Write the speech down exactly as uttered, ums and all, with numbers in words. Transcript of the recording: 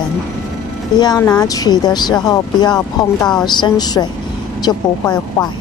不要拿取的时候不要碰到生水，就不会坏。